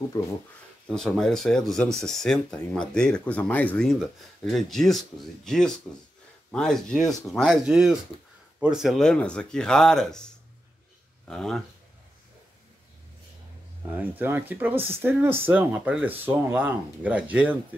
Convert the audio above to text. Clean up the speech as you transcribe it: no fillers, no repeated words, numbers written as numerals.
Eu vou transformar isso aí é dos anos 60, em madeira, coisa mais linda. Veja, discos e discos, mais discos, mais discos, porcelanas aqui raras. Então aqui para vocês terem noção, um aparelho de som lá, um gradiente.